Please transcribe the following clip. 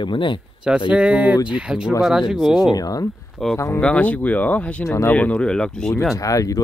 때문에 자, 새해 잘 출발하시고 건강하시고요. 하시는 전화번호로 연락 주시면 잘 이루어.